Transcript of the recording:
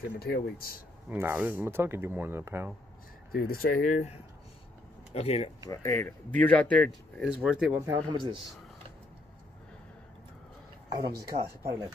The Mateo weights. Nah, Mateo can do more than a pound. Dude, this right here. Okay, hey, viewers out there, is worth it? 1 pound? How much is this? I don't know how much it costs. Probably like